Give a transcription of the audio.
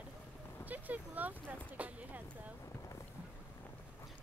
Chick Chick loves nesting on your head though.